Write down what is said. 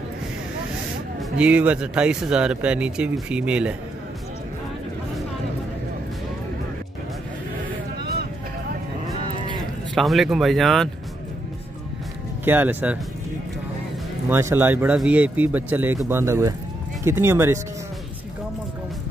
जी भी बस 28,000 रुपये, नीचे भी फीमेल है। अस्सलाम वालेकुम भाईजान, क्या हाल है सर? माशाल्लाह आज बड़ा VIP बच्चा लेके बांधा हुआ है। कितनी उम्र है इसकी?